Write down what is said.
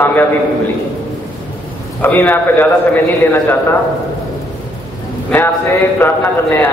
कामयाबी भी मिली। अभी मैं आपका ज़्यादा समय नहीं लेना चाहता। मैं आपसे प्रार्थना करने आया।